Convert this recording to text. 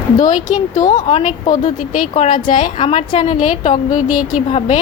দই কিন্তু অনেক পদ্ধতিতেই করা যায়। আমার চ্যানেলে টক দই দিয়ে কিভাবে